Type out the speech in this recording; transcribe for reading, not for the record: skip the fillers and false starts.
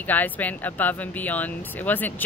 You guys went above and beyond. It wasn't